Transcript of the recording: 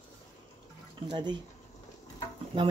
Daddy.